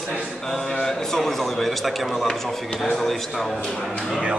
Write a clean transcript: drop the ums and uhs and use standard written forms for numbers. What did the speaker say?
Eu sou o Luís Oliveira, está aqui ao meu lado o João Figueiredo, ali está o Miguel.